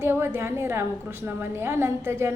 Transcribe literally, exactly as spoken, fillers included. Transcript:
देव ध्यानी रामकृष्ण म्हणे अनंत जन.